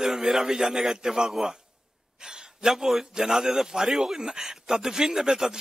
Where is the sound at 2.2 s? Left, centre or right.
Right.